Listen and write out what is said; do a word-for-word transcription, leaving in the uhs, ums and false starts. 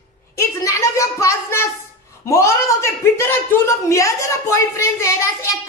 It's none of your business. Môre wil sy beter doen of meerdere boyfriends hê as ek.